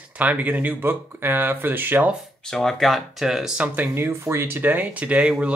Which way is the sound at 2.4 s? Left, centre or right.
Centre.